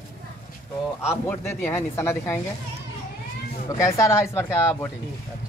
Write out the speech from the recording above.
तो आप वोट दे दिए हैं, निशाना दिखाएंगे। तो कैसा रहा इस बार का वोटिंग?